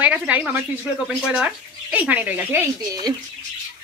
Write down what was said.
হয়ে গেছে টাইম আমার ফিশগুলোকে ওপেন করে দেওয়ার। এইখানে রয়ে গেছে, এই যে।